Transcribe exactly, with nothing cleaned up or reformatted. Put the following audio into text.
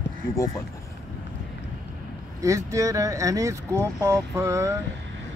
You go further. Is there uh, any scope of uh,